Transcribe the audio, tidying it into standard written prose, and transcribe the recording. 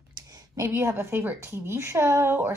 Maybe you have a favorite TV show or